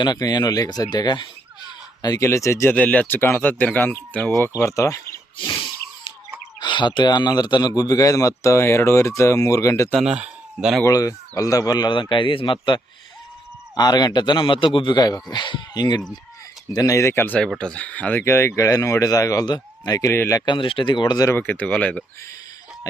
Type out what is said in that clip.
ತಿನ್ನಕ್ಕೆ ಏನೂ ಇಲ್ಲ ಈಗ ಸದ್ಯಕ್ಕೆ. ಅದಕ್ಕೆಲ್ಲ ಸಜ್ಜದಲ್ಲಿ ಹಚ್ಚು ಕಾಣ್ತದೆ, ತಿನ್ಕಂತ ಹೋಗಕ್ಕೆ ಬರ್ತಾವೆ. 10 11ರ ತನಕ ಗುಬ್ಬಿ ಕಾಯ್ದು ಮತ್ತು 2:30 3 ಗಂಟೆ ತನಕ ದನಗಳು ಹೊಲ್ದಾಗ ಬರ್ಲಾರ್ದಂಗೆ ಕಾಯ್ದು, ಮತ್ತು 6 ಗಂಟೆ ತನಕ ಮತ್ತೆ ಗುಬ್ಬಿ ಕಾಯ್ಬೇಕು. ಹಿಂಗೆ ದಿನ ಇದೇ ಕೆಲಸ ಆಗಿಬಿಟ್ಟದ. ಅದಕ್ಕೆ ಗಳೆನೂ ಹೊಡೆದಾಗಲ್ದು. ಅದಕ್ಕೆ ಲೆಕ್ಕ ಅಂದ್ರೆ ಇಷ್ಟೊತ್ತಿಗೆ ಹೊಡೆದಿರ್ಬೇಕಿತ್ತು ಹೊಲ ಇದು.